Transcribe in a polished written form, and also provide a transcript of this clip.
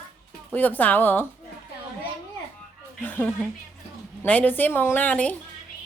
คุยกับสาวเหรอ ไหนดูซิมองหน้าดิ